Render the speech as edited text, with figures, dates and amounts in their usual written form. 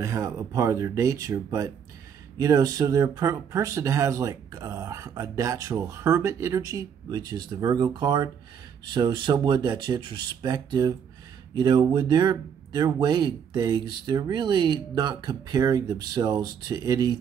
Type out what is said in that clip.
Have a part of their nature, but you know, so their person has like a natural hermit energy, which is the Virgo card. So someone that's introspective, you know, when they're weighing things, they're really not comparing themselves to